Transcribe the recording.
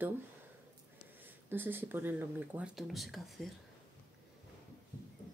No sé si ponerlo en mi cuarto, no sé qué hacer.